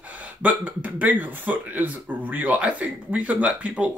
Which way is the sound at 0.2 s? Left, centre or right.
Right.